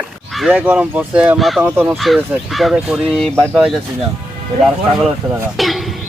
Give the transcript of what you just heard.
যে গরম পড়ছে, মাথা মাথা নষ্ট হয়ে গেছে, কিতাবে করি বাইপা হয়ে যাচ্ছি না, এটা আর পাগল হচ্ছে টাকা।